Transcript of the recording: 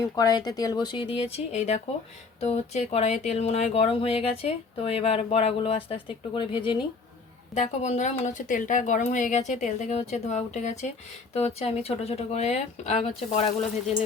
কড়াইতে তেল বসিয়ে দিয়েছি, এই দেখো। তো হচ্ছে কড়াইয়ে তেল মনে হয় গরম হয়ে গেছে। তো এবার বড়াগুলো আস্তে আস্তে একটু করে ভেজে নিই। দেখো বন্ধুরা, মনে হচ্ছে তেলটা গরম হয়ে গেছে, তেল থেকে হচ্ছে ধোয়া উঠে গেছে। তো হচ্ছে আমি ছোট ছোট করে হচ্ছে বড়াগুলো ভেজে নেব।